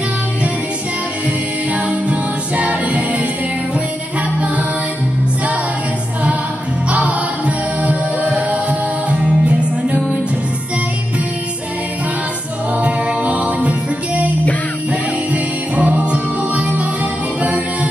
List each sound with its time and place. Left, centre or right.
1.7 s music: right
6.9 s music: right
12.7 s music: right